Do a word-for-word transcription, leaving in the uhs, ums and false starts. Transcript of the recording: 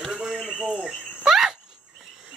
Everybody in the pool. Ah!